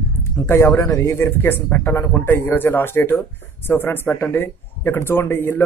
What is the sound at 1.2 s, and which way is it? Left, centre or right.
A man's voice, left.